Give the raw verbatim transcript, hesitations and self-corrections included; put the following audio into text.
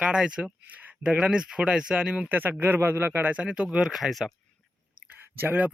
काढायचं, दगडानेच फोडायचं आणि मग त्याचा गर बाजूला काढायचा आणि तो गर खायचा. ज्यावेळी आपण.